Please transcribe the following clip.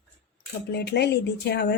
તો પ્લેટ લઈ લીધી છે. હવે.